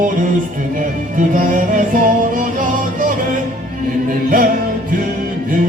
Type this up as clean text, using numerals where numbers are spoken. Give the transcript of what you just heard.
Üstüne tütene soracak benim milletimin.